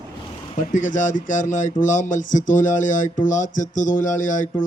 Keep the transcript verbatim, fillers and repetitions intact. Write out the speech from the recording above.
പട്ടികജാതിക്കാരനായിട്ടുള്ള, മത്സ്യത്തൊഴിലാളിയായിട്ടുള്ള, ചെത്ത് തൊഴിലാളിയായിട്ടുള്ള.